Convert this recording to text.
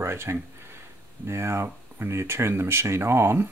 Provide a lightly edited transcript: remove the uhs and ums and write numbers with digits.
Operating. Now when you turn the machine on,